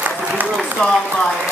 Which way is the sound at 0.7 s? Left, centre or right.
Centre.